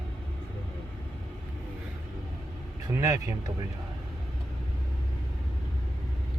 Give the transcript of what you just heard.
좋네, BMW.